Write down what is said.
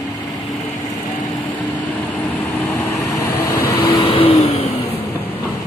(no speech)